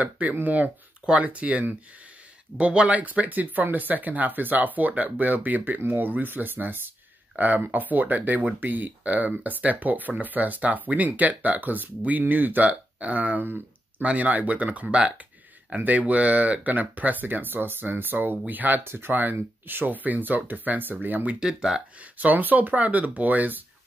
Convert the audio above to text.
A bit more quality. But what I expected from the second half is that I thought that there'll be a bit more ruthlessness. I thought that they would be a step up from the first half. We didn't get that because we knew that Man United were going to come back and they were going to press against us. And so we had to try and shore things up defensively, and we did that. So I'm so proud of the boys.